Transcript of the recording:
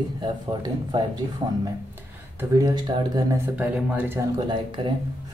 F14 5G phone में। तो video start करने से पहले हमारे चैनल को लाइक करें।